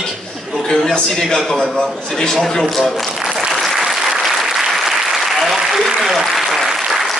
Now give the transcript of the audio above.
Donc merci les gars quand même, hein. C'est des champions quand même. Alors, oui, alors, voilà.